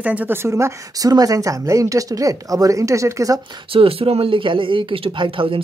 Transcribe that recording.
चाहिन्छ त सुरुमा? सुरुमा चाहिन्छ हामीलाई इन्ट्रेस्ट रेट। अब इन्ट्रेस्ट रेट के छ? सो सुरुमा मैले लेखिहालेँ, A equals to 5000।